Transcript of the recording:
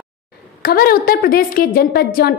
खबर है उत्तर प्रदेश के जनपद जौनपुर।